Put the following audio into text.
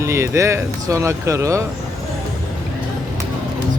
57, sonra Karo.